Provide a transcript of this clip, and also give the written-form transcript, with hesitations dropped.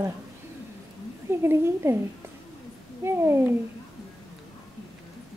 You're gonna eat it. Yay.